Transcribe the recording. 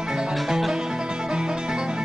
(no speech)